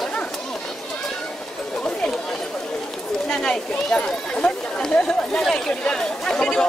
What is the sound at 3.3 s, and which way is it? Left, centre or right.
Speech, centre.